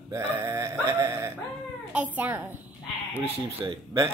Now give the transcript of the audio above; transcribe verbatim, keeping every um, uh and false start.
Bah. A sound. What does sheep say? Bah.